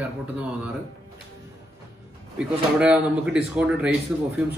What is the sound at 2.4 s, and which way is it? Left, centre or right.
Speech, centre.